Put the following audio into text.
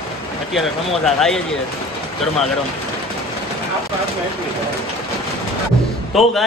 અત્યારે સમોસા ખાઈએ છીએ ગરમા ગરમ. તો.